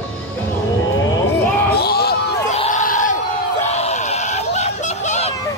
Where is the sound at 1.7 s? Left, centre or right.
Left.